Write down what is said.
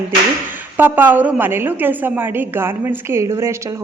ಅಂತೇಳಿ. ಪಾಪ ಅವರು ಮನೇಲೂ ಕೆಲಸ ಮಾಡಿ ಗಾರ್ಮೆಂಟ್ಸ್ಗೆ 7:30 ಅಷ್ಟರಲ್ಲಿ.